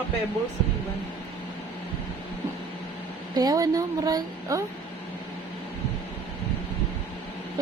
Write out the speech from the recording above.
Pebbles ang iban. Kaya ano, murag, oh.